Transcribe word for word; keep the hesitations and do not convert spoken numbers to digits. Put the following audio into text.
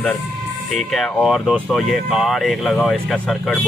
अंदर, ठीक है। और दोस्तों ये कार्ड एक लगा हुआ है, इसका सर्किट।